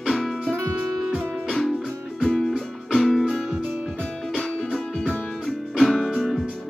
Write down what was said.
(no speech)